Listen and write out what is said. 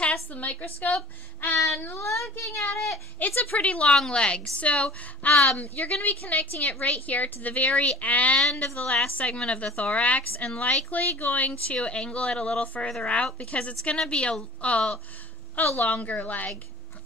Past the microscope and looking at it, it's a pretty long leg. So you're going to be connecting it right here to the very end of the last segment of the thorax, and likely going to angle it a little further out because it's going to be a longer leg.